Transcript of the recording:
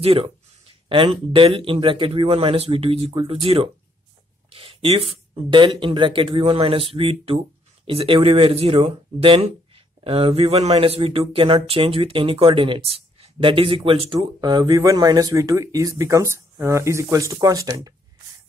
0 and del in bracket v1 minus v2 is equal to 0. If del in bracket v1 minus v2 is everywhere 0, then v1 minus v2 cannot change with any coordinates. That is equals to v1 minus v2 is equals to constant.